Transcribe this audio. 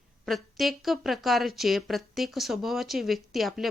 प्रत्येक प्रकारचे, प्रत्येक स्वभावाचे व्यक्ती आपल्या.